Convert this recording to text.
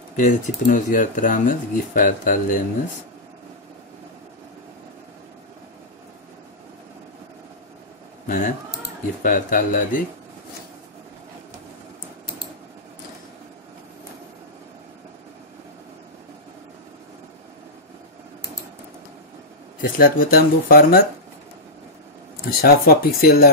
Bu yerda tipini o'zgartiramiz, GIF fayl tanlaymiz. Mana GIF fayl tanladik. Eslatib o'taman, bu format shaffof piksellar.